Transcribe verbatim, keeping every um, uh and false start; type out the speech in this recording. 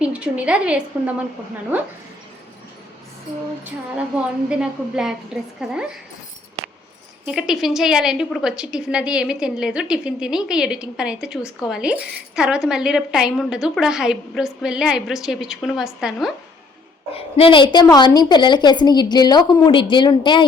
Pink చున్నీది అది వేసుకుందాం అనుకుంటున్నాను. సో చాలా బాగుంది నాకు బ్లాక్ డ్రెస్ కదా. ఇంకా టిఫిన్ చేయాలండి. ఇప్పుడు వచ్చి టిఫిన్ అది ఏమీ తినలేదు. టిఫిన్ తిని ఇంకా ఎడిటింగ్ పని అయితే చూసుకోవాలి. తర్వాత మళ్ళీ రేపు టైం ఉండదు. ఇప్పుడు ఐబ్రోస్కి వెళ్ళి ఐబ్రోస్ చేయించుకుని వస్తాను. నేనైతే మార్నింగ్ పిల్లలకి వేసిన ఇడ్లీలో ఒక మూడు ఇడ్లీలు ఉంటే. ఆ.